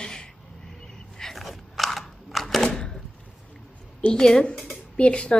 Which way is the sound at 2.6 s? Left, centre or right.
Centre.